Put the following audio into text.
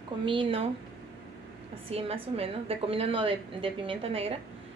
Comino, así más o menos, de comino no, de pimienta negra.